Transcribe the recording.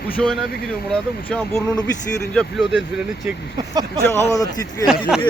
Kuş oyuna bir gidiyor Murat'ım. Uçağın burnunu bir sıyırınca pilot el freni çekmiş. Uçak havada titriyor titriyor.